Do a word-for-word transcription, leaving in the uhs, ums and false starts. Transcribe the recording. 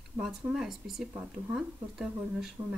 Բացվում է այսպիսի պատուհան, որտեղ որ նշվում է։